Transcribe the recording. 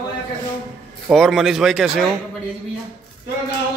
और मनीष भाई कैसे हो? बढ़िया जी भैया।